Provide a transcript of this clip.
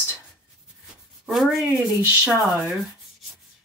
Really show.